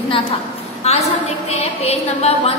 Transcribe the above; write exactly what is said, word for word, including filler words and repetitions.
लिखना था। आज हम देखते हैं page number one.